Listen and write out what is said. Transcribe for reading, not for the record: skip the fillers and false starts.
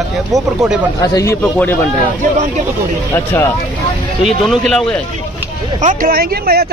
वो पकौड़े बन रहे हैं। अच्छा, ये पकौड़े बन रहे हैं। ये बांग के पकौड़े। अच्छा, तो ये दोनों खिलाओगे? हाँ, खिलाएंगे। मैं।